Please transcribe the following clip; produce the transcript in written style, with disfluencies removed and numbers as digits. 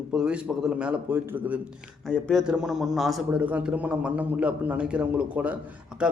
30 வயசு பக்கத்தில் மேலே போயிட்டு இருக்குது. நான் எப்போயோ திருமணம் பண்ணணும்னு ஆசைப்பட்டு இருக்கேன், திருமணம் பண்ண முடியல அப்படின்னு நினைக்கிறவங்களுக்கு கூட அக்கா.